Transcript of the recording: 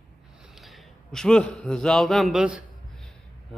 Ushbu zaldan biz.